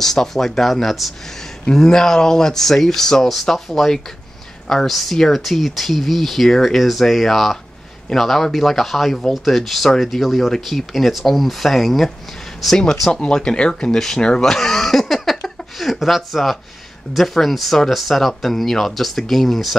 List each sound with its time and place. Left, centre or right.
0.0 s speech: centre
1.7 s speech: centre
12.6 s speech: centre
14.4 s a sound: centre
17.1 s speech: centre